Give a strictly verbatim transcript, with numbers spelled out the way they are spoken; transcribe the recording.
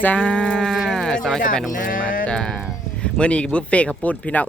จ้าสวัสดีกับแม่น้องเมยมาจ้า มื้อนี้บุฟเฟ่ต์ข้าวปุ้นพี่น้อง.